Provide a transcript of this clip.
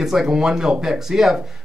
It's like a 1 mil pick. So you have